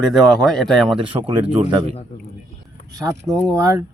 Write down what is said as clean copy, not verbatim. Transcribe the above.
দেওয়া হয়, এটাই আমাদের সকলের জোর দাবি। 7 নং ওয়ার্ড।